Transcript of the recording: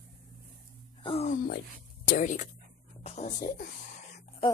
Oh, my dirty closet.